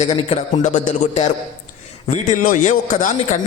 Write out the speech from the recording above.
జగన్ ఇక్కడ కుండబద్దలు కొట్టారు. వీటిల్లో ఏ ఒక్కదాన్ని.